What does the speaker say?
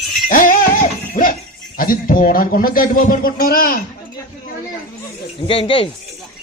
ఏయ్, ఏయ్, ఏయ్, ఒరే, అది దూడ అనుకుంటున్నా గడ్డి బాబు అనుకుంటున్నారా? ఇంకా ఇంకా.